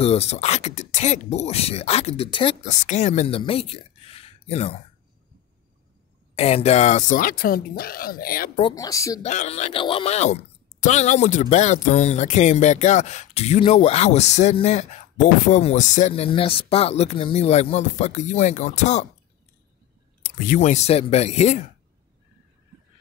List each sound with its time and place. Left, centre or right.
0.0 s speech: left
6.3 s speech: left
8.5 s speech: centre
9.2 s speech: left
20.2 s speech: left